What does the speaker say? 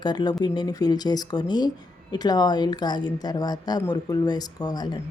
పిండిని ఫిల్ చేసుకొని ఇట్లా ఆయిల్ కాగిన తర్వాత మురుకులు వేసుకోవాలండి.